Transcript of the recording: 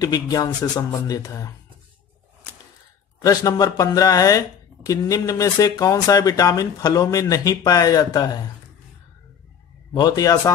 विज्ञान से संबंधित है। प्रश्न नंबर 15 है कि निम्न में से कौन सा विटामिन फलों में नहीं पाया जाता है? बहुत ही आसान।